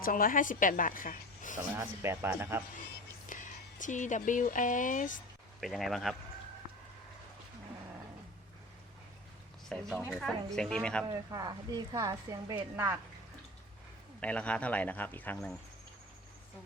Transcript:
258 บาทค่ะ 258 บาทนะครับ TWS เป็นยังไงบ้างครับ ใส่สองหูฟังเสียงดีไหมครับ เลยค่ะ ดีค่ะ เสียงเบสหนัก ในราคาเท่าไหร่นะครับ อีกครั้งหนึ่ง